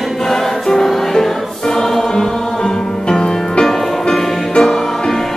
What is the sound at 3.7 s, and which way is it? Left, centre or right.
Music, centre.